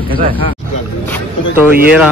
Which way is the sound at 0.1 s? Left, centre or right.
Right.